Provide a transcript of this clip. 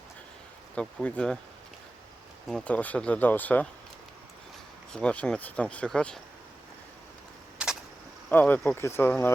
To pójdę na to osiedle dalsze. Zobaczymy, co tam słychać. Ale póki co na